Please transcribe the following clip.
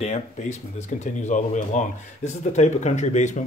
Damp basement. This continues all the way along. This is the type of country basement.